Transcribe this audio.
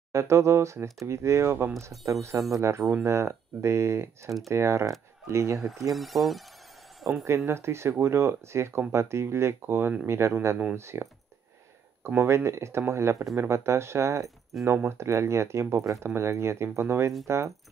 Hola a todos, en este video vamos a estar usando la runa de saltear líneas de tiempo, aunque no estoy seguro si es compatible con mirar un anuncio. Como ven, estamos en la primera batalla, no mostré la línea de tiempo, pero estamos en la línea de tiempo 90.